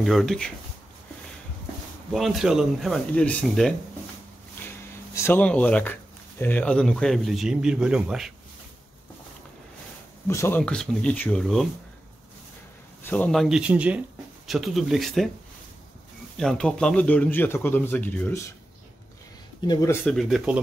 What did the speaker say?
Gördük. Bu antre alanının hemen ilerisinde salon olarak adını koyabileceğim bir bölüm var. Bu salon kısmını geçiyorum. Salondan geçince çatı dublekste, yani toplamda dördüncü yatak odamıza giriyoruz. Yine burası da bir depolama.